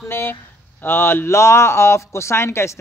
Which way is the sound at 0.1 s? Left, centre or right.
Left.